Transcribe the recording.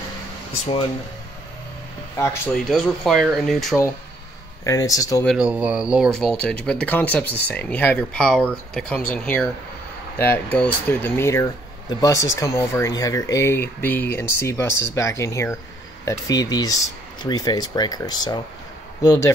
This one actually does require a neutral, and it's just a little bit of a lower voltage, but the concept's the same. You have your power that comes in here that goes through the meter. The buses come over, and you have your A, B, and C buses back in here that feed these three-phase breakers. So a little different.